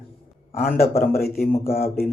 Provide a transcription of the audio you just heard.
ஆண்ட பரம்பரை திமுக அப்படின்னு.